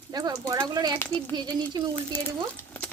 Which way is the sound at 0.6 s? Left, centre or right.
Right.